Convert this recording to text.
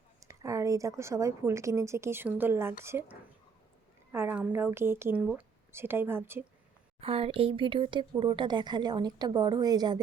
আর এই দেখো সবাই ফুল কিনেছে, কি সুন্দর লাগছে। আর আমরাও গিয়ে কিনবো সেটাই ভাবছি। আর এই ভিডিওতে পুরোটা দেখালে অনেকটা বড় হয়ে যাবে।